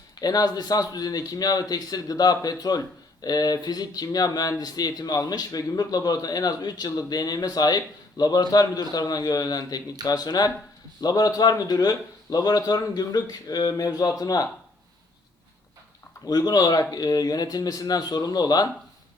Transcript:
En az lisans düzeyinde kimya ve tekstil, gıda, petrol, fizik, kimya mühendisliği eğitimi almış ve gümrük laboratuvarında en az 3 yıllık deneyime sahip laboratuvar müdürü tarafından görevlendirilen teknik personel. Laboratuvar müdürü, laboratuvarın gümrük mevzuatına uygun olarak yönetilmesinden sorumlu olan.